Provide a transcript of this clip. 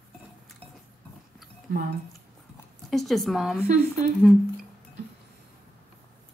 Mom. It's just mom.